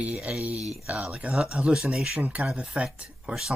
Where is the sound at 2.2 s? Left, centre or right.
Right.